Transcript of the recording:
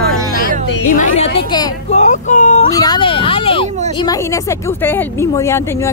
Imagínate que... Coco. Mira, ve, Ale, imagínense que ustedes el mismo día han tenido.